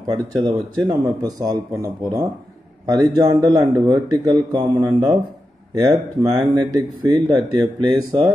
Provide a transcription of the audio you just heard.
படித்ததை வச்சு நம்ம இப்போ சால்வ் பண்ண போகிறோம். Horizontal and vertical component of earth magnetic field at a place are.